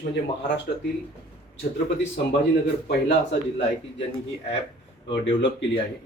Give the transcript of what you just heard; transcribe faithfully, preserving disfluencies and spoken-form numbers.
म्हणजे महाराष्ट्रातील छत्रपती संभाजीनगर पहिला असा जिल्हा आहे की ज्यांनी ही ॲप डेव्हलप केली आहे.